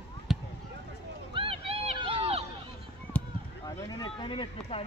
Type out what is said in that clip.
Hai, nu-i nimic, nu-i nimic, Mihai.